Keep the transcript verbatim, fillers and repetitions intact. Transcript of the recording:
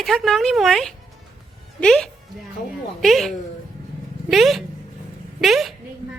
ทักน้องนี่หมวย ดิ เขาห่วง ดิ เธอ ดิ ดิ นิ่งมาก